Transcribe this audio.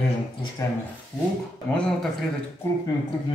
Режем кружками лук. Можно вот так резать крупными-крупными.